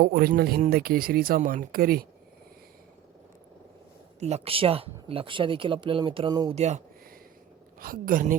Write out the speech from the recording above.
Original Hind केसरीचा मानकरी लक्षा. लक्षा देखील आपल्याला मित्रांनो उद्या घरणे.